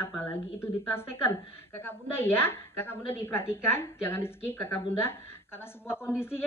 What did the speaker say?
Apalagi itu di tas second. Kakak bunda ya, kakak bunda diperhatikan, jangan di skip kakak bunda, karena semua kondisinya.